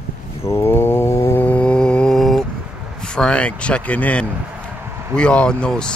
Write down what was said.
Oh, Frank checking in. We all know.